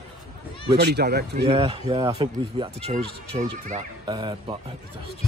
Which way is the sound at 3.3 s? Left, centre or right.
Right.